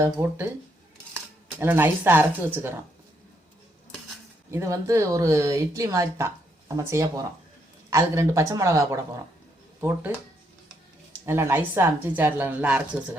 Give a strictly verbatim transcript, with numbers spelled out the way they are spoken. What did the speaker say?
போட்டு நல்லா நைஸாக அரைச்சி வச்சுக்கிறோம். இது வந்து ஒரு இட்லி மாதிரி தான் நம்ம செய்ய போகிறோம். அதுக்கு ரெண்டு பச்சை மிளகா போட போகிறோம். போட்டு நல்லா நைஸாக மிக்ஸி ஜாரில் நல்லா அரைச்சி வச்சுக்கிறோம்.